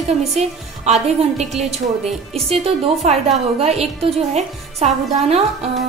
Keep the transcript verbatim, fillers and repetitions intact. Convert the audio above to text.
कम इसे आधे घंटे के लिए छोड़ दें। इससे तो दो फायदा होगा, एक तो जो है साबूदाना।